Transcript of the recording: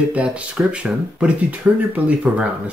Fit that description. But if you turn your belief around and